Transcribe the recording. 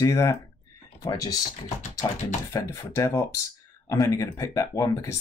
Do that. If I just type in Defender for DevOps, I'm only going to pick that one because